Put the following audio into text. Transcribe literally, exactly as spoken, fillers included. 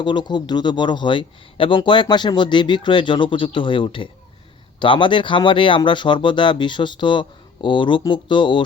গুলো খুব দ্রুত বড় হয় এবং কয়েক মাসের মধ্যে বিক্রয়ের জন্য উপযুক্ত হয়ে ওঠে। তো আমাদের খামারে আমরা সর্বদা বিশ্বস্ত ও রোগমুক্ত ও।